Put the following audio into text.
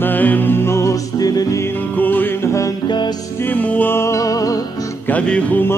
Mä ennustin niin kuin hän käski mua. Kävi.